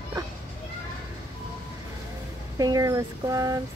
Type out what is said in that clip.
Fingerless gloves.